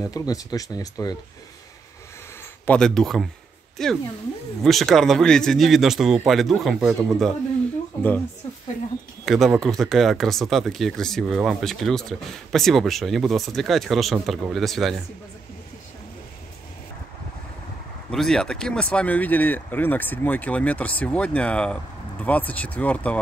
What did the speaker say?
Трудности точно не стоит падать духом. И Не, ну мы вы шикарно выглядите, не видно, что вы упали духом, поэтому да. Падаем духом, Да. у нас все в порядке. Когда вокруг такая красота, такие красивые лампочки, люстры. Спасибо большое, не буду вас отвлекать. Хорошей вам торговли. До свидания. Спасибо, заходите еще. Друзья, таким мы с вами увидели рынок 7 километр сегодня, 24